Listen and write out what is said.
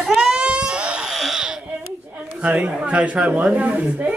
Honey, can I try one?